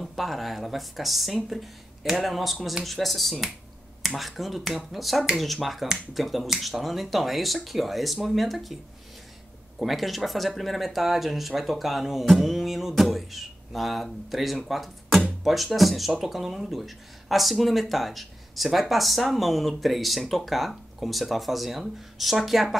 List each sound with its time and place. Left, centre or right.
0.0 s speech: centre
9.8 s speech: centre